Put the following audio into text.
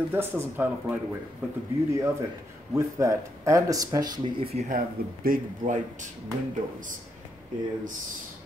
The dust doesn't pile up right away, but the beauty of it with that, and especially if you have the big bright windows, is